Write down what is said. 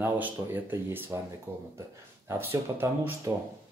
Что это есть ванная комната. А все потому, что